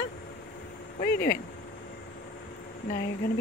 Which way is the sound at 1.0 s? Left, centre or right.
Left.